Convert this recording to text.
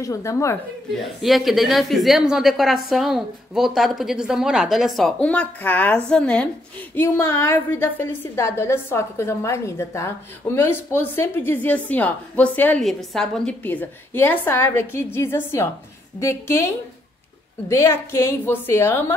Junto, amor? Yes. E aqui, daí nós fizemos uma decoração voltada pro Dia dos Namorados. Olha só, uma casa, né? E uma árvore da felicidade. Olha só que coisa mais linda, tá? O meu esposo sempre dizia assim, ó, você é livre, sabe onde pisa. E essa árvore aqui diz assim, ó, dê a quem você ama.